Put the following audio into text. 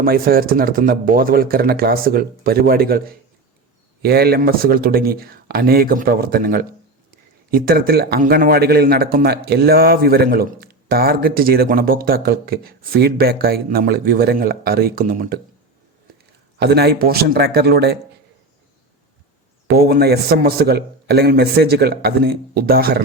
സഹകരിച്ച് നടത്തുന്ന ബോധവൽക്കരണ ക്ലാസുകൾ, പരിപാടികൾ, ALMSകൾ തുടങ്ങി അനേകം പ്രവർത്തനങ്ങൾ. ഇത്തരത്തിൽ അങ്കണവാടികളിൽ നടക്കുന്ന എല്ലാ വിവരങ്ങളും ടാർഗറ്റ് ചെയ്ത ഗുണഭോക്താക്കൾക്ക് ഫീഡ്ബാക്കായി നമ്മൾ വിവരങ്ങൾ അറിയിക്കുന്നുമുണ്ട്. അതിനായി പോഷൻ ട്രാക്കറിലൂടെ പോകുന്ന SMSകൾ അല്ലെങ്കിൽ മെസ്സേജുകൾ അതിന് ഉദാഹരണം.